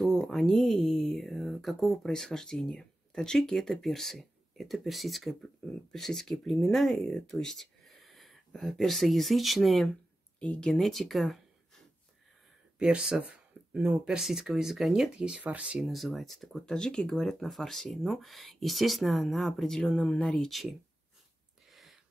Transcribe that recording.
Они и какого происхождения. Таджики – это персы. Это персидские племена, то есть персоязычные, и генетика персов. Но персидского языка нет, есть фарси называется. Так вот, таджики говорят на фарси, но, естественно, на определенном наречии.